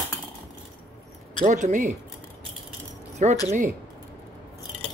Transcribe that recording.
Throw it to me. Throw it to me.